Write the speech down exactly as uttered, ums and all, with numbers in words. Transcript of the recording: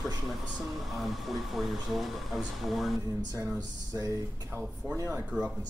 Christian Mickelsen. I'm forty-four years old. I was born in San Jose, California. I grew up in